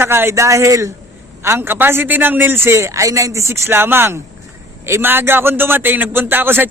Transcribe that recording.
Sakay dahil ang capacity ng Nilse ay 96 lamang. Eh maaga akong dumating, nagpunta ako sa